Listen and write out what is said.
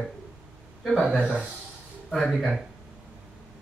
Coba lihat, perhatikan.